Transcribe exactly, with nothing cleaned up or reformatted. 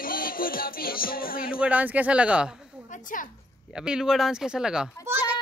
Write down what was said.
तो इलू का डांस कैसा लगा? अच्छा। अभी इलू का डांस कैसा लगा?